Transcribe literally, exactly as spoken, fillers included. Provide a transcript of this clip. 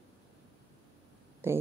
They